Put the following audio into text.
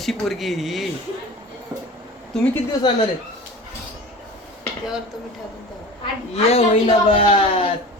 अशी पोरगी ही. तुम्ही किती दिवस राहणार आहे? जेव्हा तुम्ही ठरवून तेव्हा. ये होईना बात.